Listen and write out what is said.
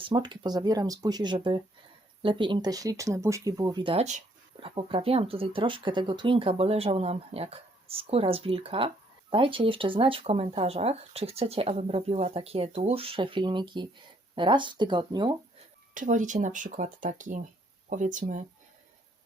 Smoczki pozabieram z buzi, żeby lepiej im te śliczne buźki było widać. A poprawiłam tutaj troszkę tego twinka, bo leżał nam jak skóra z wilka. Dajcie jeszcze znać w komentarzach, czy chcecie, abym robiła takie dłuższe filmiki raz w tygodniu, czy wolicie na przykład taki, powiedzmy,